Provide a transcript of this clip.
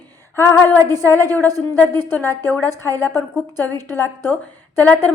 हा हलवा दिसायला जेवढा सुंदर दिसतो ना, तेवढाच खायला पण खूप चविष्ट लागतो. चला तर.